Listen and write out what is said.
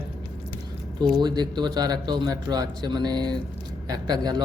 তো ওই দেখতে পাচ্ছ আর একটাও মেট্রো আছে, মানে একটা গেল।